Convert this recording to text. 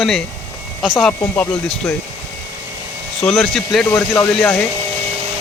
असा हा पंप आपल्याला दिसतोय. सोलरची प्लेट वरती लावलेली आहे.